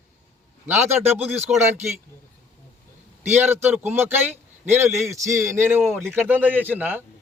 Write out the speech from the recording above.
నాతో డబ్బులు తీసుకోవడానికి టీఆర్ఎస్తో కుమ్మక్కై నేను లిక్కర్ దందా చేసినా.